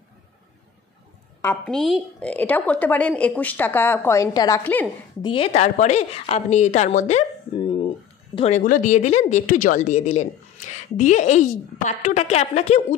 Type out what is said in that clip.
আপনি এটাও করতে পারেন, 21 টাকা কয়েনটা রাখলেন, দিয়ে তারপরে আপনি তার মধ্যে ধনেগুলো দিয়ে দিলেন, দিয়ে একটু জল দিয়ে দিলেন, দিয়ে এই পাত্রটাকে আপনাকে।